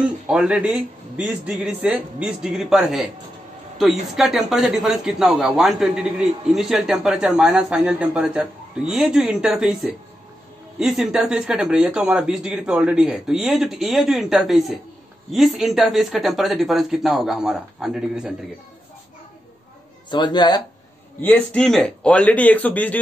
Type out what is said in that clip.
Already 20 degree से 20 degree पर है, तो इसका टेम्परेचर डिफरेंस कितना होगा? 120 degree initial temperature minus final temperature. तो ये जो इंटरफेस है, इस इंटरफेस का टेम्परेचर, ये तो हमारा 20 डिग्री पे ऑलरेडी है, तो ये जो इंटरफेस है, इस इंटरफेस का टेम्परेचर डिफरेंस कितना होगा हमारा? 100 degree centigrade. समझ में आया? ये स्टीम है, ऑलरेडी 120 डिग्री।